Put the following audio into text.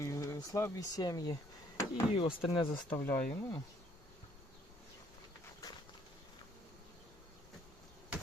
Слабі сім'ї і остальне заставляю. Ну.